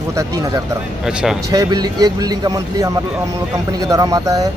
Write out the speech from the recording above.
होता है 3000 दरहम। अच्छा। 6 बिल्डिंग, एक बिल्डिंग का मंथली हम लोग कंपनी के दरहम आता है।